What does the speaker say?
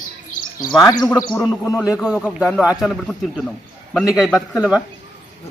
వాటిని కూడా కూర వండుకున్నాం, లేక ఒక దానిలో ఆచారం పెట్టుకుని తింటున్నాం. మరి నీకు అవి బతకలేవా?